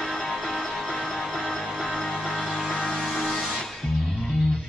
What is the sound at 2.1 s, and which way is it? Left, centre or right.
Music, centre.